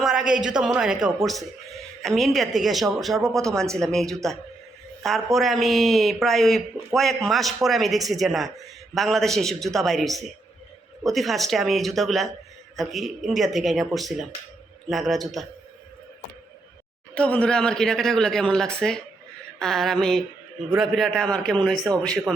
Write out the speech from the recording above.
আমার আগে এই জুতা মনে হয় না কেউ পরছে। আমি ইন্ডিয়ার থেকে সর্বপ্রথম আনছিলাম এই জুতা। তারপরে আমি প্রায় ওই কয়েক মাস পরে আমি দেখছি যে না, বাংলাদেশে এইসব জুতা বাইরে হয়েছে। অতি ফার্স্টে আমি এই জুতাগুলা আর কি ইন্ডিয়া থেকে আইনা পরছিলাম, নাগরা জুতা। তো বন্ধুরা, আমার কেনাকাটাগুলো কেমন লাগছে আর আমি ঘোরাফেরাটা আমার কেমন হয়েছে অবশ্যই।